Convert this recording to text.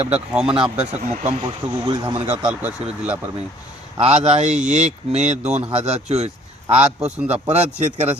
हवामान अभ्यासक, मुक्काम पोस्ट गुगुळी, धामणगाव, तालुका शिरूर, जिल्हा परभणी. आज आहे 1 मे 2024. आजपासूनचा परत शेतकऱ्यासाठी.